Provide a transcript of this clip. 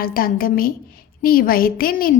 தங்கமே, நீ வைத்தேன்.